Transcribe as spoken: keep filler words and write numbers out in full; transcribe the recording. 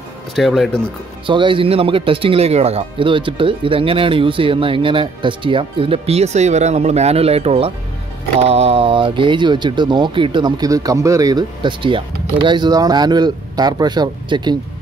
സ്റ്റേബിളായിട്ട് നിൽക്കും. So guys, ഇനി നമുക്ക് ടെസ്റ്റിങ്ങിലേക്ക് കിടക്കാം. ഇത് വെച്ചിട്ട് ഇതെങ്ങനെയാണ് യൂസ് ചെയ്യുന്നത്, എങ്ങനെ ടെസ്റ്റ് ചെയ്യാം, ഇതിന്റെ P S I വരെ നമ്മൾ മാനുവലായിട്ടുള്ള ഗേജ് വെച്ചിട്ട് നോക്കിയിട്ട് നമുക്കിത് കമ്പയർ ചെയ്ത് ടെസ്റ്റ് ചെയ്യാം. സോ ഗൈസ്, ഇതാണ് manual tyre pressure checking.